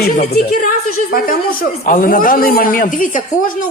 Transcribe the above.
Вже не тільки раз уже з ним Потому що Але на даний момент- Дивіться, кожного.